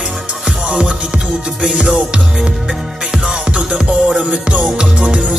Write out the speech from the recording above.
Com atitude bem louca. Toda hora me toca, pode não.